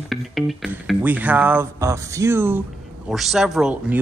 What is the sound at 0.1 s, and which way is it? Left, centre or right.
A man's voice, centre.